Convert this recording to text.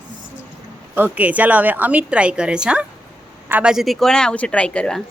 Okay, ચાલો, હવે Amit try કરે છે. હા, આ બાજુથી કોણે આવું છે ટ્રાય કરવા?